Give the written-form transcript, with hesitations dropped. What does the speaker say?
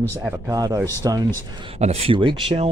Avocado stones and a few eggshells.